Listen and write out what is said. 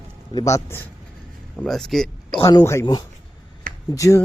ভাত আমরা আজকে ওখানেও খাইমু।